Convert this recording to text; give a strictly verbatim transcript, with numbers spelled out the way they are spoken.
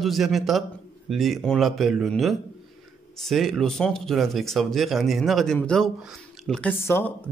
Deuxième étape اللي on l'appelle le nœud, c'est le centre de l'intrigue. Ça veut dire يعني هنا غادي نبداو القصة.